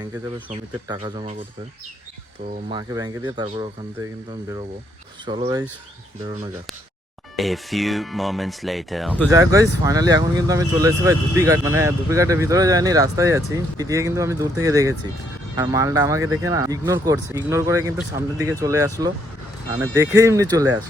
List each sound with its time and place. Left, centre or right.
0.9 s speech: centre
2.6 s speech: centre
5.2 s speech: centre
7.3 s speech: centre